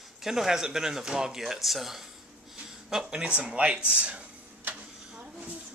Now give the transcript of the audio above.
Kendall hasn't been in the vlog yet, so... Oh, we need some lights.